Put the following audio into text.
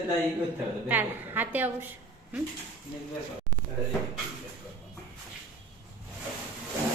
তার হাতে অবশ্য।